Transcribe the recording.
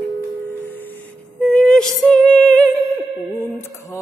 Ich sing und